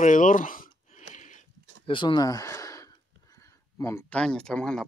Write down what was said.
Alrededor es una montaña, estamos en la